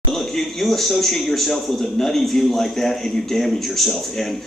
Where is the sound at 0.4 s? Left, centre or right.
Centre.